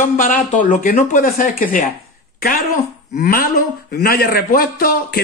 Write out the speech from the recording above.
Son baratos, lo que no puede ser es que sea caro, malo, no haya repuestos, que